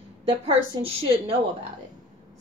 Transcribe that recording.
The person should know about it.